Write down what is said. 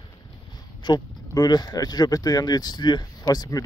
Çok böyle erkek köpeklerin yanında yetişti diye pasif mi?